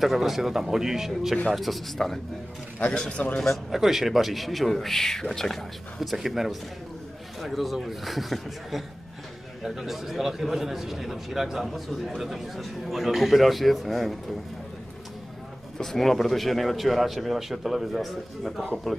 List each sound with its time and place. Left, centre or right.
0.0 s a man's voice: centre
2.8 s a man's voice: left
3.7 s a man's voice: centre
5.9 s a man's voice: centre
15.8 s a man's voice: centre